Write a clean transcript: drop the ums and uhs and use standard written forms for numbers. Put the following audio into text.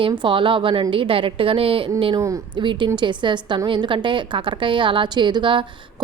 ఏం ఫాలో అవ్వనండి, డైరెక్ట్గానే నేను వీటిని చేసేస్తాను. ఎందుకంటే కాకరకాయ అలా చేదుగా.